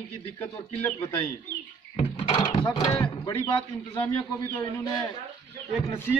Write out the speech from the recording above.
की दिक्कत और किल्लत बताई है। सबसे बड़ी बात, इंतज़ामिया को भी तो इन्होंने एक नसीहत।